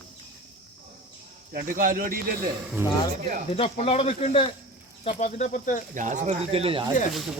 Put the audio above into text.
രണ്ട് കാലുവടിയിലല്ലേ? ഇതിന്റെ ഒപ്പമുള്ള അവിടെ നിൽക്കണ്ടേ ചപ്പാത്തിന്റെ അപ്പുറത്ത്. ഞാൻ ശ്രദ്ധിച്ചില്ല, ഞാൻ.